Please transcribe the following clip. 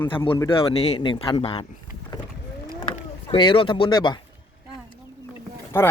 ทำบุญไปด้วยวันนี้ 1,000 บาท คุณเอร่วมทำบุญด้วยบ่ จ้าร่วมทำบุญด้วย เท่าไหร่